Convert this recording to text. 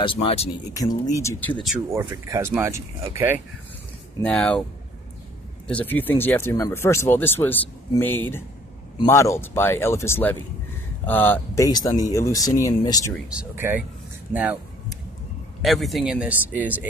Cosmogeny. It can lead you to the true Orphic cosmogeny, okay? Now, there's a few things you have to remember. First of all, this was modeled by Eliphas Levi, based on the Eleusinian Mysteries, okay? Now, everything in this is